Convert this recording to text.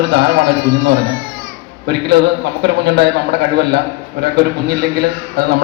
ഒരു ദാനമാണ് ഒരു കുഞ്ഞെന്ന് പറഞ്ഞാൽ. ഒരിക്കലും അത് നമുക്കൊരു കുഞ്ഞുണ്ടായത് നമ്മുടെ കഴിവല്ല. ഒരാൾക്കൊരു കുഞ്ഞില്ലെങ്കിൽ അത് നമ്മുടെ